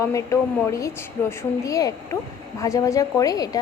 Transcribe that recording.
Tomato, মরিচ, রসুন দিয়ে একটু ভাজা ভাজা করে এটা।